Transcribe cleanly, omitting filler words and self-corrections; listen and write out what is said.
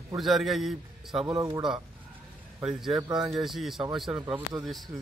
ఇప్పుడు జరిగే ఈ సభలో కూడా మరి జయప్రదం చేసి ఈ సమస్యలను ప్రభుత్వం దృష్టికి.